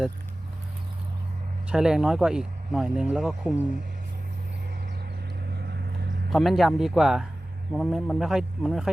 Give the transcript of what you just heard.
ใช้แรงน้อยกว่าอีกหน่อยนึง แล้วก็คุม ความแม่นยำดีกว่า มันไม่ค่อย